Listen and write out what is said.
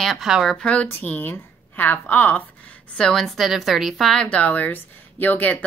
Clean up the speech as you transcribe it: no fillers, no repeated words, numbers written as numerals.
Power Protein half off. So instead of $35, you'll get the